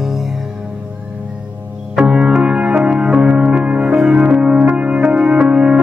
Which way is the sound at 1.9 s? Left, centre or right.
Centre.